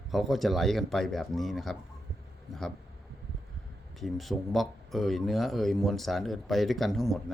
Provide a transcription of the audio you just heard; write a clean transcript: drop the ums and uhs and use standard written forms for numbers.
เขาก็จะไหลกันไปแบบนี้นะครับ พิมพ์ทรงบล็อกเอ่ยเนื้อเอ่ยมวลสารเอ่ยไปด้วยกันทั้งหมดนะ